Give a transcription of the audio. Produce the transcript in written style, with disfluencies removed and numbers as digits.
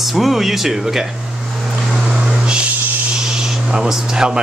Woo, YouTube, okay. Shh. I almost held my